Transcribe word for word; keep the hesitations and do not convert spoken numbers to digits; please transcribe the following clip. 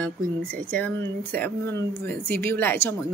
Quỳnh sẽ sẽ review lại cho mọi người.